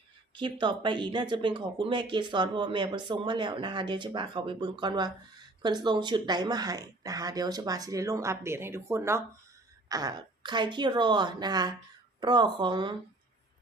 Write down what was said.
คลิปต่อไปอีกน่าจะเป็นของคุณแม่เกสรเพราะว่าแม่เพิ่นส่งมาแล้วนะคะ เดี๋ยวจะบาเขาไปเบิ่งก่อนว่าเพิ่นส่งชุดใดมาให้นะคะ เดี๋ยวจะบาสิได้ลงอัปเดตให้ทุกคนเนาะ ใครที่รอนะคะ รอของ